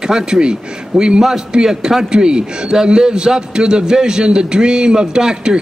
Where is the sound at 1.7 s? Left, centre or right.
Centre.